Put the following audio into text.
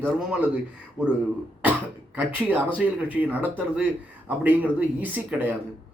தர்மம் அல்லது ஒரு கட்சி, அரசியல் கட்சியை நடத்துறது அப்படிங்கிறது ஈஸி கிடையாது.